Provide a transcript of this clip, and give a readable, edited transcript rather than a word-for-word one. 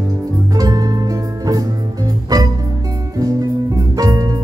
(no speech)